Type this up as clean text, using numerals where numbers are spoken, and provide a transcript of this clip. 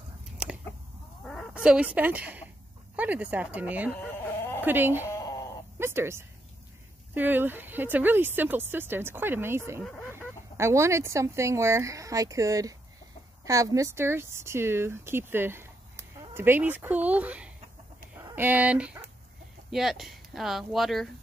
So we spent part of this afternoon putting misters through. It's a really simple system. It's quite amazing. I wanted something where I could have misters to keep the babies cool and yet water.